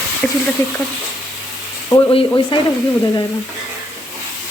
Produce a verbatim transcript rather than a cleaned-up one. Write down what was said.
এই চুলটা ঠিক কর। ওই ওই ওই সাইডে মুখে বোঝা যায় না।